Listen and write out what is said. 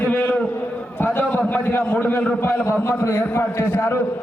5,000, 10వ బహుమతిగా 3,000 రూపాయల బహుమతులు ఏర్పాటు చేశారు.